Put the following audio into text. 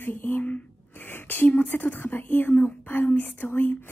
כשהיא מוצאת אותך בעיר מעורפל ומסתורי.